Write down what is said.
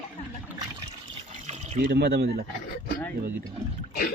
इथं मधामध्ये लागतं. हे बघ इथं.